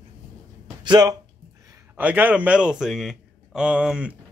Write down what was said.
So, I got a metal thingy.